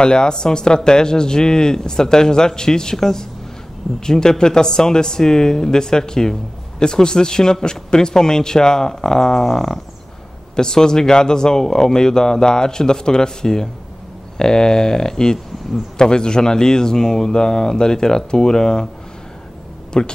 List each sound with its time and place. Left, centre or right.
0.0 s speech: left
19.9 s speech: left